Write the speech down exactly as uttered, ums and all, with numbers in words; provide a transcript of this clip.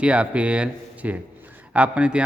આપેલ છે. આપણને ત્યાં.